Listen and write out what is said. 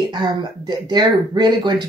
They're really going to